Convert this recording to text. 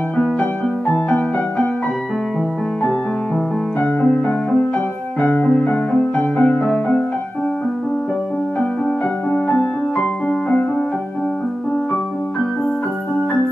(no speech)